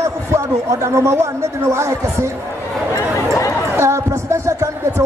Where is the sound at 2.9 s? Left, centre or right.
Left.